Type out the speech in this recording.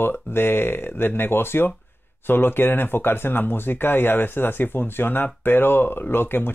Del negocio. Solo quieren enfocarse en la música y a veces así funciona, pero lo que mucha